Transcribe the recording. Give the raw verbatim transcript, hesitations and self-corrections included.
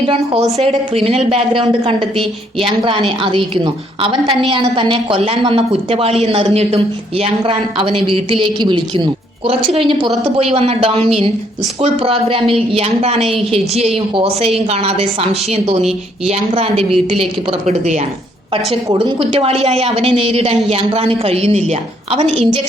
Don ഹോസയുടെ criminal background കണ്ടെത്തി യങ്റാനെ അറിയിക്കുന്നു. അവൻ തന്നെയാണ് തന്നെ കൊല്ലാൻ വന്ന കുറ്റവാളി എന്നറിഞ്ഞിട്ടും യങ്റാൻ അവനെ വീട്ടിലേക്ക് വിളിക്കുന്നു. കുറച്ചു കഴിഞ്ഞ് പുറത്തുപോയി വന്ന ഡോങ്മിൻ സ്കൂൾ പ്രോഗ്രാമിൽ യങ്റാനെയും ഹെജിയെയും ഹോസയെയും കാണാതെ സംശയം തോന്നി യങ്റാന്റെ വീട്ടിലേക്ക് പുറപ്പെടുകയാണ്. പക്ഷെ കൊടും കുറ്റവാളിയായ അവനെ നേരിടാൻ യങ്റാന് കഴിയുന്നില്ല. അവൻ ഇഞ്ചക്ഷൻ.